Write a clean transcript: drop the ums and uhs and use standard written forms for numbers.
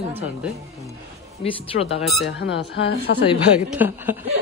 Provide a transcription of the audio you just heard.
괜찮은데? 미스트롯 나갈 때 하나 사서 입어야겠다.